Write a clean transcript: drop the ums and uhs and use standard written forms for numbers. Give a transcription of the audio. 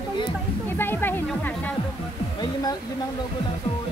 Iba-ibahin mo sana. May limang logo lang, so.